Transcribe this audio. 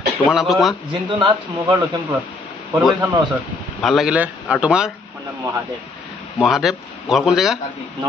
তোমাৰ নামটো কোৱা। জিন্তু নাথ, মোৰ ঘৰ লখিমপুৰত, পদুমনি থানৰ ওচৰত। ভাল লাগিলে। আৰু তোমাৰ? মোৰ নাম মহাদেৱ। মহাদেৱ, ঘৰ কোন জেগা?